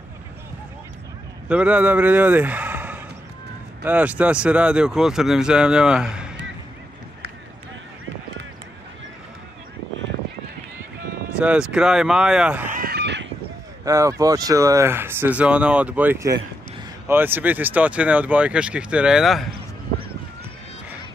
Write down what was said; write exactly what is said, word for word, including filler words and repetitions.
Dobar dan, dobri ljudi. A šta se radi u kulturnim zemljama? Sad je kraj maja. Evo, počela je sezona odbojke. Ovo će biti stotine odbojkaških terena.